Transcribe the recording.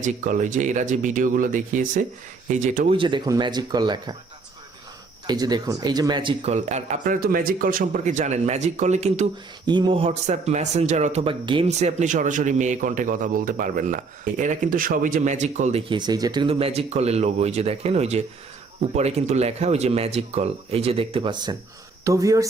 Magic call, ওই যে এরা যে ভিডিওগুলো দেখিয়েছে, এই যেটা, ওই যে দেখুন ম্যাজিক কল লেখা, এই যে দেখুন, এই যে ম্যাজিক কল। আর আপনারা তো ম্যাজিক কল সম্পর্কে জানেন, ম্যাজিক কলে কিন্তু ইমো, হোয়াটসঅ্যাপ, মেসেঞ্জার অথবা গেমসে আপনি সরাসরি মেয়ে কণ্ঠে কথা বলতে পারবেন না। এরা কিন্তু সবই যে ম্যাজিক কল দেখিয়েছে, এই যেটা কিন্তু ম্যাজিক কলের লোগো, এই যে দেখেন, ওই যে উপরে কিন্তু লেখা ওই যে ম্যাজিক কল, এই যে দেখতে পাচ্ছেন। তো ভিউয়ার্স।